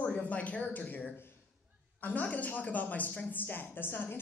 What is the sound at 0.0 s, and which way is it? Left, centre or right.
A man's voice, left.